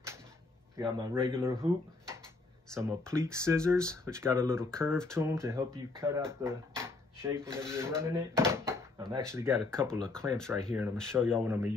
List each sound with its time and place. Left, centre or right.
0.7 s speech: centre
2.7 s speech: centre